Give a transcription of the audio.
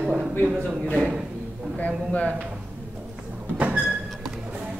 Của thằng View nó dùng như thế. Các em cũng.